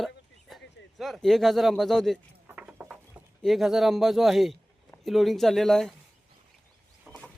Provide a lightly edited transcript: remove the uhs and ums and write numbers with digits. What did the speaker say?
1000 आंबा जाऊ दे. 1000 आंबा जो आहे, लोडिंग चाललेला आहे.